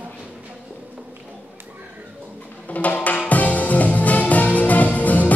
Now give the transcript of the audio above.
(no speech)